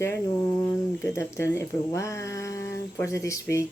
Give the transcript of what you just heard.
Afternoon. Good afternoon, everyone. For today's video,